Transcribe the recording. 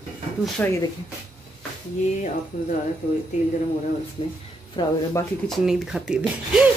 दूसरा ये देखें, ये आपको नज़र आ रहा है तो तेल गर्म हो रहा है और इसमें फ्राई हो रहा है। बाकी किचन नहीं दिखाती अभी।